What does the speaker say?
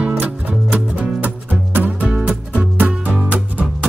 (no speech)